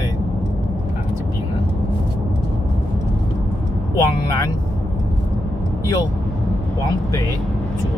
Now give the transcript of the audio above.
啊，这边啊，往南右，往北左。